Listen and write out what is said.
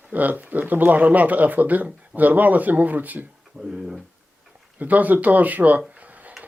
Це була граната F1, взорвалася йому в руці. Ой-ой-ой. І досить того, що.